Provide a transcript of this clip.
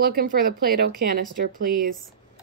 Looking for the Play-Doh canister, please.